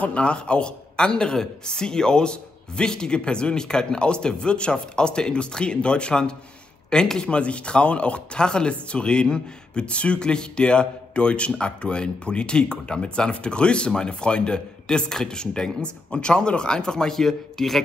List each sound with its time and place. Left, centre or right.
0.0 s speech: left; by 17.8 s centre